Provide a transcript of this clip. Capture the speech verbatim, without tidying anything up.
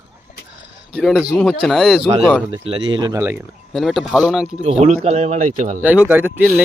কিরকম একটা জুম হচ্ছে না, এ জুম কর। দেখতে লাগে হেলমেট ভালো লাগে না। হেলমেটটা ভালো না কিন্তু। হলুদ কালারের মালটা দেখতে ভালো। যাই হোক, গাড়িতে তেল নেই।